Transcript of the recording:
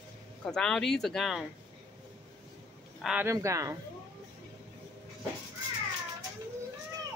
Because all these are gone. All them gone.